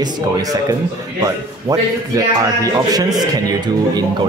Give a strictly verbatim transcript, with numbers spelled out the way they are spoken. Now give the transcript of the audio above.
Going second, but what the, are the options can you do in going?